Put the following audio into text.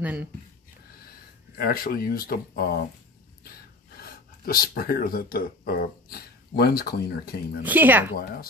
And then actually used the sprayer that the lens cleaner came in for my glass.